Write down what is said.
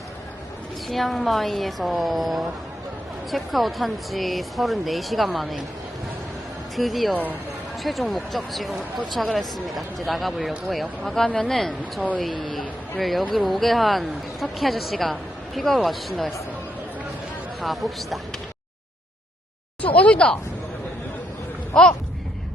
치앙마이에서 체크아웃 한 지 34시간 만에 드디어 최종 목적지로 도착을 했습니다. 이제 나가보려고 해요. 나가면은 저희를 여기로 오게 한 터키 아저씨가 픽업을 와주신다고 했어요. 가봅시다. 어, 저기 있다! 어!